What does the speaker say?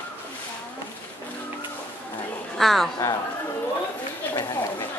อ้าว อ้าว ไปทางไหนเนี่ย